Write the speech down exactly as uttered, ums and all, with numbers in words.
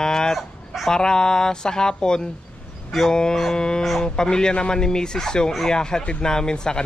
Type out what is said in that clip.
At para sa hapon, yung pamilya naman ni Missus yung ihahatid namin sa kanila.